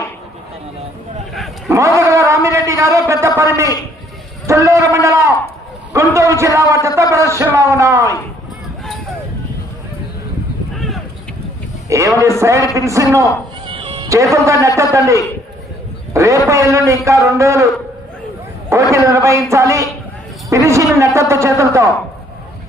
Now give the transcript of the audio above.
మోదుగల రామిరెడ్డి గారు, పెద్దపరిమి, తుళ్ళూరు మండలం, గుంటూరు జిల్లా వారి జత ప్రదర్శనలో ఉన్నాయి. ఏమండి, సైడ్ ఫినిషింగ్ ను చేతులతో నెట్టద్దండి. రేపు ఎల్లుండి ఇంకా 2 రోజులు పోటీలు నిర్వహించాలి. ఫినిషింగ్ నెట్టద్దు చేతులతో.